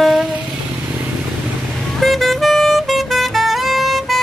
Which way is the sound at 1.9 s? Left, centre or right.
Centre.